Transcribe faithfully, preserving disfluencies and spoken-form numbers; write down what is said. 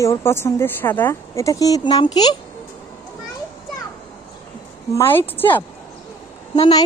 ওর পছন্দের সাদা। এটা কি নাম কি? মাইট চাপ না? নাইট।